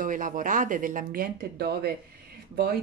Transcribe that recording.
Dove lavorate, dell'ambiente dove voi.